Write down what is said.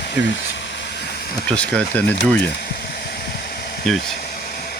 Дивіться. А то скажете, не дує. Дивіться.